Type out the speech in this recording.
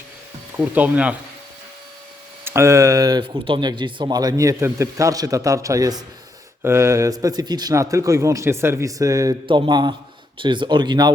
W hurtowniach gdzieś są, ale nie ten typ tarczy. Ta tarcza jest specyficzna, tylko i wyłącznie serwis to ma, czy z oryginału.